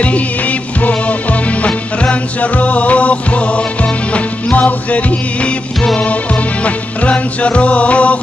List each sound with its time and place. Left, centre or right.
0.0 s music: left